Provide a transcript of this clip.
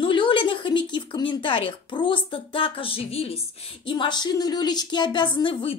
Но Лёлины хомяки в комментариях просто так оживились. И машину Лёлечки обязаны вы.